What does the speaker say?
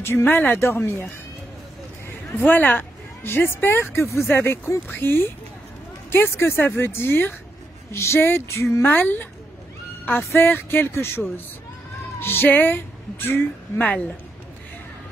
Du mal à dormir. Voilà, j'espère que vous avez compris qu'est-ce que ça veut dire j'ai du mal à faire quelque chose. J'ai du mal.